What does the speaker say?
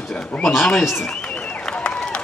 ரொம்ப நாணயஸ்தன்.